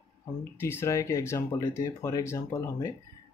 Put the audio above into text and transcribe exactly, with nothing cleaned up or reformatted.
हम तीसरा एक एग्जांपल लेते हैं। फॉर एग्जांपल हमें।